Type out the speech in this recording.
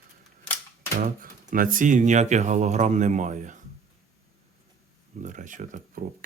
Так. На цій ніяких голограм немає. До речі, отак пробки.